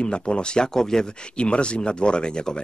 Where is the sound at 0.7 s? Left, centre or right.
Centre.